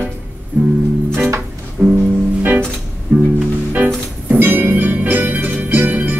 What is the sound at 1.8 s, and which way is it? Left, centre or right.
Music, right.